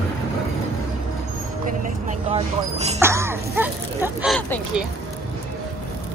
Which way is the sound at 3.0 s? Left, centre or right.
Centre.